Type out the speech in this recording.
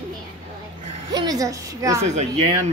Him is a strong. This is a Yan.